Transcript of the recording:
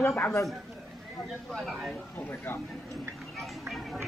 要打人。